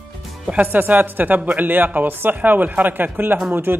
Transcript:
وحساسات تتبع اللياقة والصحة والحركة كلها موجودة.